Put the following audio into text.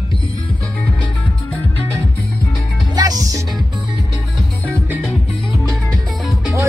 Lâche.